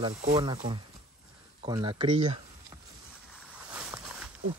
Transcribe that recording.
La halcona con la cría.